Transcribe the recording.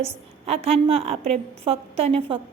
આ ખાંડમાં આપણે ફક્ત અને ફક્ત.